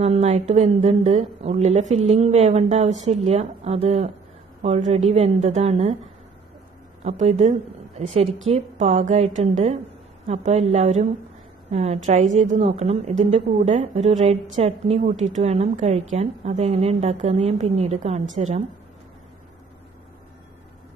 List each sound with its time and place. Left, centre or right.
0.0 s a woman's voice: right
7.0 s a woman's voice: right